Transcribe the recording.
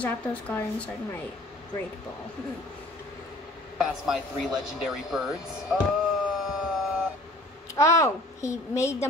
Zapdos got inside my Great Ball. Past my three legendary birds. Oh, he made them.